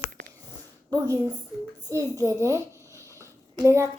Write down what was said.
Bugün sizlere merak